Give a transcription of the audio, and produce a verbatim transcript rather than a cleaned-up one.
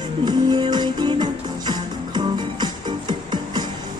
你也未必能掌控。